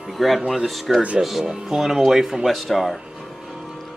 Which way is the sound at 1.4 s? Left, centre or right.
Centre.